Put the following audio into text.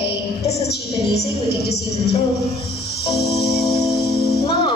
This is cheap and easy. We can just use and throw. Mom.